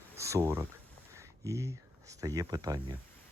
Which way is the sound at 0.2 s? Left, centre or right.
Centre.